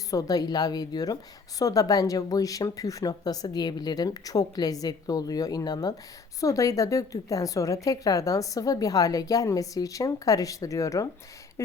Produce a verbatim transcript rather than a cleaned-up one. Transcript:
Soda ilave ediyorum. Soda bence bu işin püf noktası diyebilirim. Çok lezzetli oluyor inanın. Sodayı da döktükten sonra tekrardan sıvı bir hale gelmesi için karıştırıyorum.